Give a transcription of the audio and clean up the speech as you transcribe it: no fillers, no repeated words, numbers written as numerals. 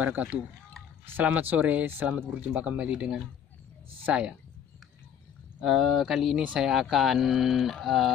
Wabarakatuh. Selamat sore, selamat berjumpa kembali dengan saya. Kali ini saya akan